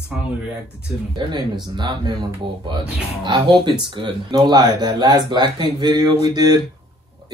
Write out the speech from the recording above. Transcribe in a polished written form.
Finally reacted to them. Their name is not memorable, but I hope it's good. No lie, that last Blackpink video we did,